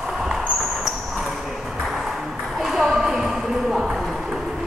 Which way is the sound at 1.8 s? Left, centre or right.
Centre.